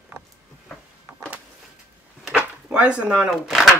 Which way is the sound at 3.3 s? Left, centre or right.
Centre.